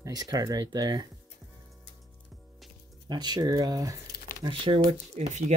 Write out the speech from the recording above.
Nice card right there. Not sure what if you